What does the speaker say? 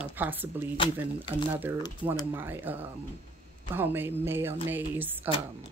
Possibly even another one of my homemade mayonnaise.